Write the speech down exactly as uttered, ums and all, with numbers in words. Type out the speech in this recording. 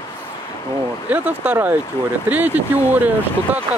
Вот. Это вторая теория. Третья теория, что так как